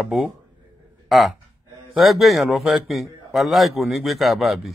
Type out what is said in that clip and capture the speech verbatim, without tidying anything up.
Àbó à fẹ́ gbé èèyàn lọ fẹ́ pín, wàláì kò ní gbé káàbà bí.